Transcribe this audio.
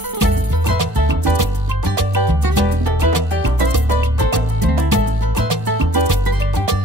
(no speech)